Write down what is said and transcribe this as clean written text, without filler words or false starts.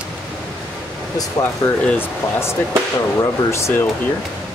This flapper is plastic with a rubber seal here.